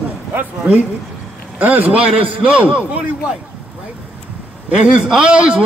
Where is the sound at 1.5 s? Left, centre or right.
Right.